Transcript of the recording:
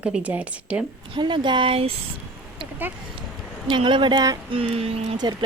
ഒക്കെ വിചാരിച്ചിട്ട്. Hello guys, ഞങ്ങളിവിടെ.